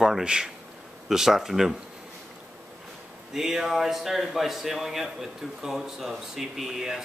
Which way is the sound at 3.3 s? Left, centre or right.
Centre.